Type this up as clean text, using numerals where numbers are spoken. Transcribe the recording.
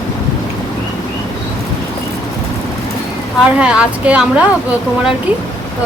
আর হ্যাঁ, আজকে আমরা তোমার আর কি।